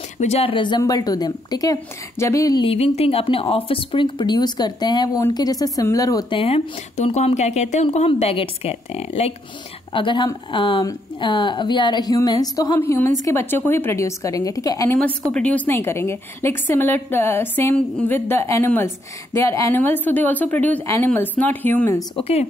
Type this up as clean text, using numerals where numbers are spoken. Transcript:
Which are resemble to them. ठीक है, जब भी लिविंग थिंग अपने ऑफस्प्रिंग प्रोड्यूस करते हैं वो उनके जैसे सिमिलर होते हैं तो उनको हम क्या कहते हैं, उनको हम बैगेट्स कहते हैं। लाइक अगर हम we are humans तो हम ह्यूमंस के बच्चों को ही प्रोड्यूस करेंगे, ठीक है, एनिमल्स को प्रोड्यूस नहीं करेंगे। Like similar same with the animals, they are animals तो they also produce animals not humans. Okay.